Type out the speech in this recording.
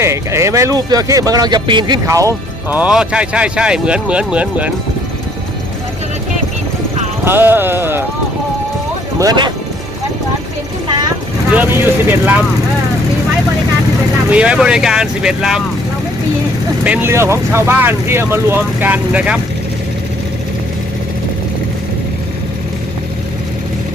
เห็นไหมรูปจระเข้มันกำลังจะปีนขึ้นเขา อ๋อใช่ใช่ใช่เหมือนเหมือนเหมือนเหมือน เหมือนจระเข้ปีนขึ้นเขา เออ โอ้โห เหมือนนะ เหมือนปีนขึ้นน้ำ เรือมีอยู่ 11 ล เออมีไว้บริการ11ลำ ำมีไว้บริการ 11 ล เราไม่มี ำ เป็นเรือของชาวบ้านที่เอามารวมกันนะครับ